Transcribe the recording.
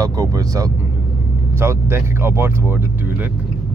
Kopen. Het zou denk ik apart worden natuurlijk.